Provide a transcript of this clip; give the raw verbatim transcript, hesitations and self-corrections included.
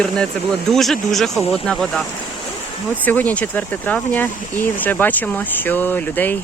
Це була дуже-дуже холодна вода. От сьогодні четверте травня, і вже бачимо, що людей.